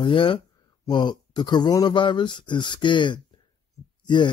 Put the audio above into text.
Yeah? Well, the coronavirus is scared. Yeah,